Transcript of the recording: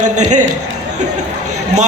วันนี้